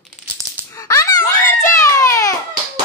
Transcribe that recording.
ஆனா வந்துருச்சு.